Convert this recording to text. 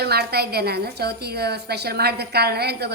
ಮಾಡ್ತಾ ಇದ್ದೆ ನಾನು. ಚೌತಿಗೆ ಸ್ಪೆಷಲ್ ಮಾಡಿದ ಕಾರಣ ಎಂತ.